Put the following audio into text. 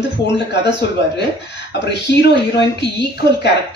ஃபோனில் கதை சொல்வார். அப்புறம் ஹீரோ ஹீரோயினுக்கு ஈக்குவல் கேரக்டர்.